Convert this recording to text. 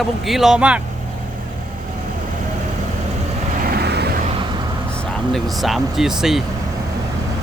บุงกีรอมาก 313 GC.